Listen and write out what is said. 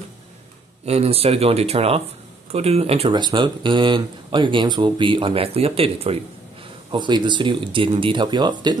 And instead of going to turn off, go to enter rest mode, and all your games will be automatically updated for you. Hopefully this video did indeed help you out. If it did,